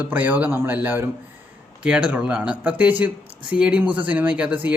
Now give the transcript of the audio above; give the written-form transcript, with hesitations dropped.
പ്രയോഗം നമ്മളെല്ലാവരും കേട്ടിട്ടുള്ളതാണ്. പ്രത്യേകിച്ച് CID Moosa സിനിമയ്ക്കകത്ത്.